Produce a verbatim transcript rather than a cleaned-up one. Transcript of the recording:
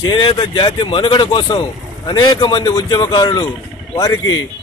చేనేత జాతి మనుగడ కోసం అనేక మంది ఉద్యమకారులు వారికి.